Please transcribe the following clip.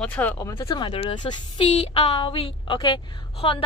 车？我们这次买的人是 CRV，OK，Honda。